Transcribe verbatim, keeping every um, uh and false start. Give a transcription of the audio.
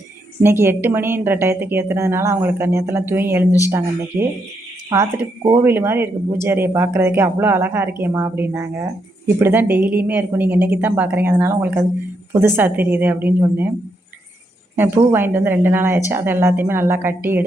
இன்றைக்கி எட்டு மணின்ற டயத்துக்கு ஏற்றுனதுனால அவங்களுக்கு நேரத்தெல்லாம் தூங்கி எழுந்திரிச்சிட்டாங்க. இன்றைக்கி பார்த்துட்டு கோவில் மாதிரி இருக்குது பூஜை அறையை பார்க்குறதுக்கே அவ்வளோ அழகாக இருக்கேம்மா அப்படின்னாங்க. இப்படி தான் டெய்லியுமே இருக்கும், நீங்கள் இன்றைக்கி தான் பார்க்குறீங்க, அதனால் உங்களுக்கு அது புதுசாக தெரியுது அப்படின்னு சொன்னேன். பூ வாங்கிட்டு வந்து ரெண்டு நாள் ஆயிடுச்சு. அதை எல்லாத்தையுமே நல்லா கட்டி எடுத்து.